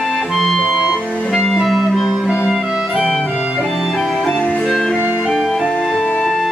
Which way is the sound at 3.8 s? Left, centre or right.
Centre.